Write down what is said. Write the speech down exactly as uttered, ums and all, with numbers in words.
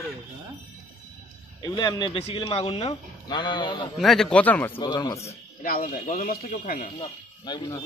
এগুলো এমনি বেসিক্যালি মাগুর না? না না না না, এটা গজার মাছ, গজার মাছ। এটা আলাদা, গজার মাছ তো কেউ খায় না। না।